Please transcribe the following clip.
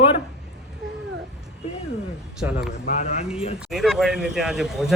ચાલો ભાઈ, 12 વાગી ગયા. નીરુભાઈ ને ત્યાં આજે ભોજન.